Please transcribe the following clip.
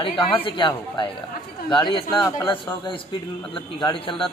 गाड़ी कहाँ से क्या हो पाएगा? गाड़ी इतना +100 का स्पीड मतलब कि गाड़ी चल रहा।